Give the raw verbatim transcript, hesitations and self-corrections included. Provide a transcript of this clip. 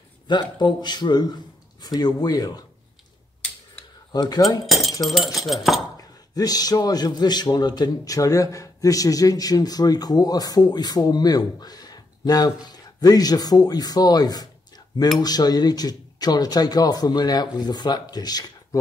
That bolts through for your wheel. Okay, so that's that. This size of this one, I didn't tell you, this is inch and three quarter, forty-four mil. Now, these are forty-five mil, so you need to try to take half a mil out with the flap disc.